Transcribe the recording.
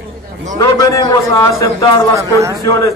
No venimos a aceptar las condiciones.